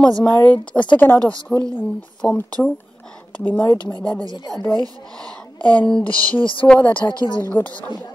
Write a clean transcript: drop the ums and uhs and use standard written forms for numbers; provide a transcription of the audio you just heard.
Was married, was taken out of school in Form 2 to be married to my dad as a third wife, and she swore that her kids will go to school.